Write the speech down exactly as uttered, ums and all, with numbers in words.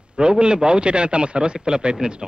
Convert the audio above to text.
రోగుల్ని బాగు చేయడానికి తమ సర్వశక్తులా ప్రయత్నించడం.